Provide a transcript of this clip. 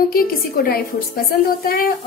क्योंकि किसी को ड्राई फ्रूट्स पसंद होता है।